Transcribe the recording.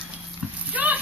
Josh!